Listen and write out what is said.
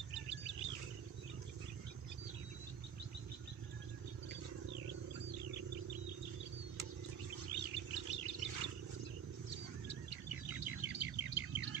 (no speech)